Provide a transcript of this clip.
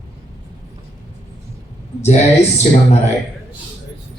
Jai Srimannarayana.